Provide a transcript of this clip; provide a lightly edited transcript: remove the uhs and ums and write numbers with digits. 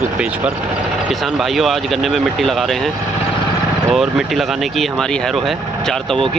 Page पर। किसान भाइयों, आज गन्ने में मिट्टी लगा रहे हैं और मिट्टी लगाने की हमारी हैरो है 4 तवों की।